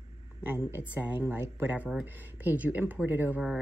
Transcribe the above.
And it's saying like whatever page you imported over.